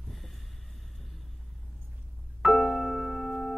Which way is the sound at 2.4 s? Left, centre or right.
Centre.